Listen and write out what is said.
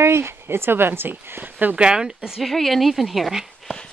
It's so bouncy. The ground is very uneven here.